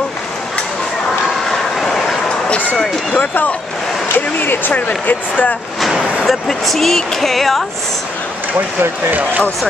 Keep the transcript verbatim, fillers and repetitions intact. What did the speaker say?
Oh, sorry. Norfel Intermediate Tournament. It's the the Petit Chaos. Pointe-Claire Chaos. Oh, sorry.